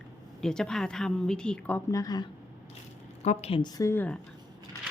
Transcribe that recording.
เดี๋ยวจะพาทำวิธีก๊อปนะคะ ก๊อปแขนเสื้อ